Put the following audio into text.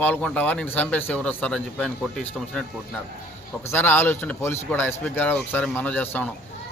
పాల్గొంటావా, నేను చంపేస్తే ఎవరు వస్తారని చెప్పి ఆయన కొట్టి ఇష్టం వచ్చినట్టు కొట్టినారు. ఒకసారి ఆలోచించండి. పోలీసు కూడా ఎస్పీ గారు ఒకసారి మనం చేస్తాను.